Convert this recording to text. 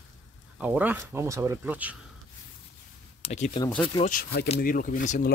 Ahora vamos a ver el clutch. Aquí tenemos el clutch, hay que medir lo que viene siendo la